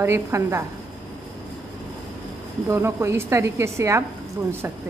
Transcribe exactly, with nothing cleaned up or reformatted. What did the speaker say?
और ये फंदा, दोनों को इस तरीके से आप बुन सकते हैं।